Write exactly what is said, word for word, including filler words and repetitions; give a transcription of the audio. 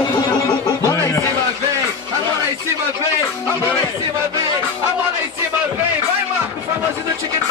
Mão lá em cima vem, a mão lá em cima vem, a mão lá em cima vem, a mão lá em cima vem. Vai, Marco, famoso do TikTok.